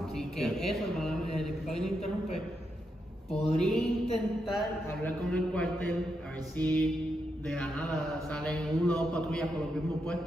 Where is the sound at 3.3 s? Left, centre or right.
Left.